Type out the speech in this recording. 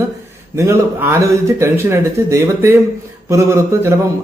നിങ്ങൾ ആലോചിച്ച് ടെൻഷൻ അടിച്ച് ദൈവത്തെയും പിറുപിറുത്ത് ചിലപ്പം.